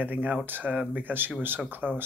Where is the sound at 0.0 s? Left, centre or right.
Right.